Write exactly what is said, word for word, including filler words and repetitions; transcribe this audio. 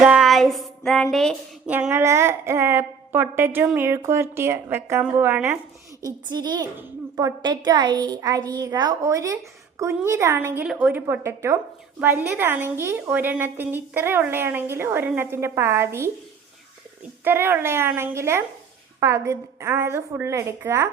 Guys, ദാണ്ടേ ഞങ്ങൾ potato മെഴുക്കുവരട്ടി വെക്കാൻ പോവാണ്. ഇച്ചിരി പൊട്ടറ്റോ അരി അരിയുക. ഒരു കുഞ്ഞിതാണെങ്കിൽ ഒരു പൊട്ടറ്റോ, വലുതാണെങ്കിൽ ഒരെണ്ണത്തിന്റെ, ഇത്രയുള്ളയാണെങ്കിൽ ഒരെണ്ണത്തിന്റെ പാതി, ഇത്രയുള്ളയാണെങ്കിൽ പകുതി, അത് ഫുള്ളെടുക്കുക.